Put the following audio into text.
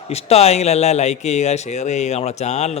ഇഷ്ടമായെങ്കിലെല്ലാം like ചെയ്യുക, share ചെയ്യുക, നമ്മുടെ ചാനൽ.